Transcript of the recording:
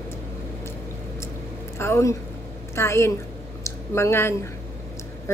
Kaon, kain, mangan.